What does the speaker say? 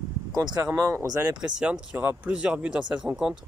Contrairement aux années précédentes, qui aura plusieurs buts dans cette rencontre.